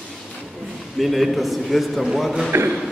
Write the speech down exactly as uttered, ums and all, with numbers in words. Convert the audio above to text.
Mimi naitwa Sylvester Mbwaga.